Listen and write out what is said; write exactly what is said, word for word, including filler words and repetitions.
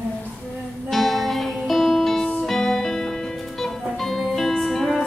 The name.